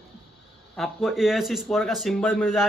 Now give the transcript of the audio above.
आपको ASC sport का symbol मिल जाएगा।